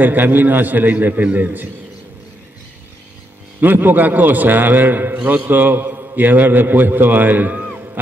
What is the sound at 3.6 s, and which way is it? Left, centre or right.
A man's voice, right.